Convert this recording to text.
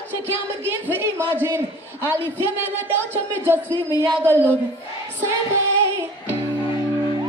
You can't begin to imagine. All if you never doubt you, me just feel me, I go love you. Same way.